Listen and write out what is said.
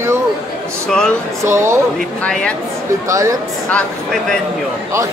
Sol. Sol. Li tayex. Li tayex. Ac revenio. Ac.